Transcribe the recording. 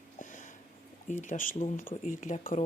І для шлунку, і для крові.